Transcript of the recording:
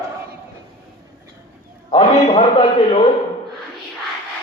आम्ही भारताचे लोक.